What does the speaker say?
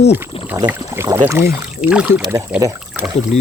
ขาเด้อขาเด้อ นี่อู้คือ เดี๋ยวเด้อเดี๋ยวเด้อ ตุ่ม